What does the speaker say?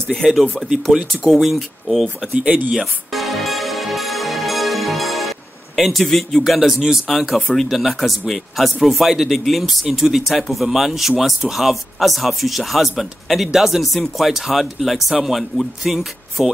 The head of the political wing of the ADF. NTV Uganda's news anchor Farida Nakazibwe has provided a glimpse into the type of a man she wants to have as her future husband, and it doesn't seem quite hard like someone would think for.